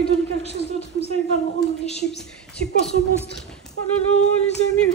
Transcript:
Lui donner quelque chose d'autre, comme ça il va rendre les chips. C'est quoi ce monstre? Oh là là, les amis.